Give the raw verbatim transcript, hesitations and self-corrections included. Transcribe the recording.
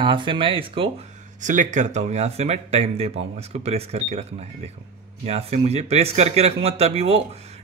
यहाँ से मैं इसको सिलेक्ट करता हूँ, यहाँ से मैं टाइम दे पाऊंगा। इसको प्रेस करके रखना है। देखो यहाँ से मुझे प्रेस करके रखूंगा तभी वो।